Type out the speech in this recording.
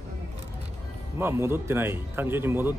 まあ戻ってない、単純に戻っ